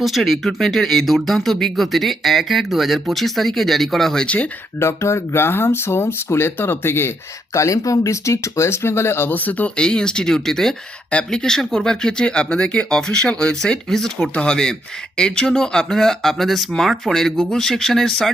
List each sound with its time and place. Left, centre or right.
0.0 s speech: centre
4.8 s speech: left
7.5 s speech: left; by 18.3 s centre